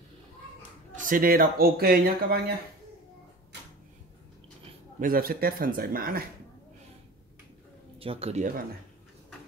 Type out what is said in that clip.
CD đọc ok nhá các bác nhé. Bây giờ sẽ test phần giải mã này. Cho cửa đĩa vào này.